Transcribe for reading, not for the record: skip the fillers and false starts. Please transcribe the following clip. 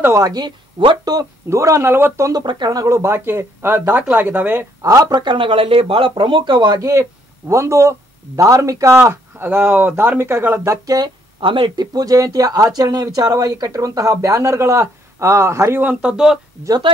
ವಿರೋಧವಾಗಿ ಒಟ್ಟು 141 ಪ್ರಕರಣಗಳು ಬಾಕಿ ದಾಖಲಾಗಿದ್ದಾವೆ. ಆ ಪ್ರಕರಣಗಳಲ್ಲಿ ಬಹಳ ಪ್ರಮುಖವಾಗಿ ಒಂದು ಧಾರ್ಮಿಕಗಳ ಧಕ್ಕೆ, ಆಮೇಲೆ ಟಿಪ್ಪು ಜಯಂತಿಯ ಆಚರಣೆ ವಿಚಾರವಾಗಿ ಕಟ್ಟಿರುವಂತಹ ಬ್ಯಾನರ್ಗಳ ಹರಿಯುವಂಥದ್ದು, ಜೊತೆ.